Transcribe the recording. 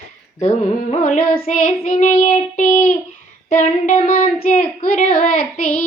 దుమ్ములు చేసిన ఎట్టి తొండమాన్ చక్రవర్తి.